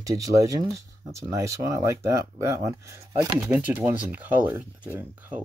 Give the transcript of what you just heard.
Vintage Legends. That's a nice one. I like that one. I like these vintage ones in color. They're in color.